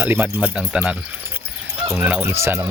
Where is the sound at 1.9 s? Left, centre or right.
Right.